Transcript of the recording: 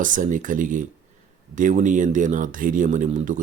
విశ్వాసాన్ని కలిగి దేవుని యందే నా ధైర్యమని ముందుకు.